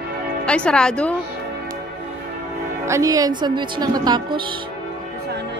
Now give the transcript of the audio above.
Ay, sarado. Ano yan? Sandwich lang na tacos. Ito sana.